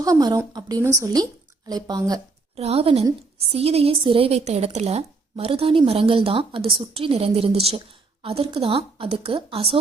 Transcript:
மரம் அப்படின்னு சொல்லி அழைப்பாங்க. ராவணன் சீதையை சிறை வைத்த இடத்துல மருதாணி மரங்கள் தான் அதை சுற்றி நிறைந்திருந்துச்சு. அதற்கு தான் அதுக்கு அசோக.